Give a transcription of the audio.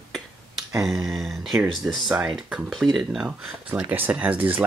And here's this side completed now. So like I said, it has these